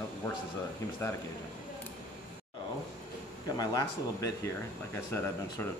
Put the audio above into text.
It works as a hemostatic agent. So, got my last little bit here. Like I said, I've been sort of